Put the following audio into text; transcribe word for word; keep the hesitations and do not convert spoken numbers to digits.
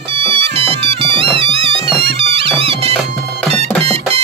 (no speech)